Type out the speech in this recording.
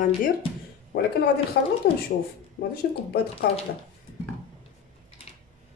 غندير، ولكن غادي نخلط ونشوف، ما غاديش نكبها دقه واحدة.